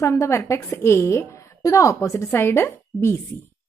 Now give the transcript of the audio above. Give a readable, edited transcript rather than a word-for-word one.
From the vertex A to the opposite side BC.